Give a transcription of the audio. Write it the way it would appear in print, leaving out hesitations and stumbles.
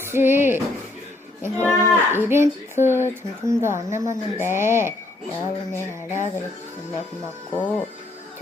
혹시 이거 이벤트 점점도 안 남았는데 여러분이 알아들어주셔서 고맙고.